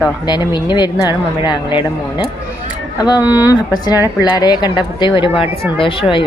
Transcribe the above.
പിന്നെ അതിന് മിന്നി വരുന്നതാണ് മമ്മിയുടെ ആങ്ങളയുടെ മോന്. അപ്പം അപ്പച്ചനാണ് പിള്ളേരെ കണ്ടപ്പോഴത്തേക്ക് ഒരുപാട് സന്തോഷമായി.